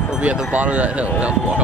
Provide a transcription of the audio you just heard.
We'll be at the bottom of that hill. We have to walk.